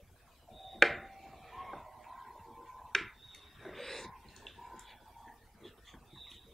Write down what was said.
(no speech)